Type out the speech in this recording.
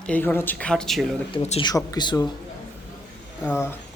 এই ঘর হচ্ছে খাট ছিল, দেখতে পাচ্ছেন সব কিছু।